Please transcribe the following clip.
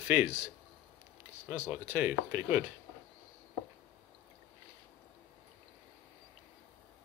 Fizz. Smells like it too. Pretty good.